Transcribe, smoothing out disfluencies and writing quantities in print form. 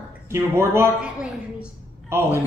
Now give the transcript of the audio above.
Kemah Boardwalk? At Landry's. Oh, in